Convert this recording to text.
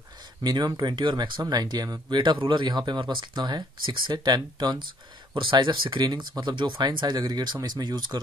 Minimum 20 और maximum 90 mm। Weight of roller यहाँ पे हमारे पास कितना है, 6 से 10 टन्स। और size of screenings मतलब जो fine size aggregates हम इसमें यूज कर।